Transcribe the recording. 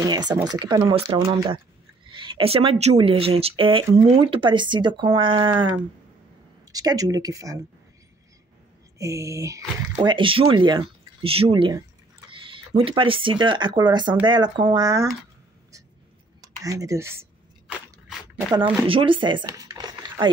É essa moça aqui, para não mostrar o nome da... Essa é uma Júlia, gente. É muito parecida com a... Acho que é a Júlia que fala. É Júlia. Júlia. Muito parecida a coloração dela com a... Ai, meu Deus. Como é que é o nome? Júlio César. Aí.